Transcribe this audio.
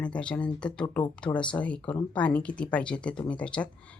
आणि त्याच्यानंतर तो टोप थोडंसं हे करून पाणी किती पाहिजे ते तुम्ही त्याच्यात.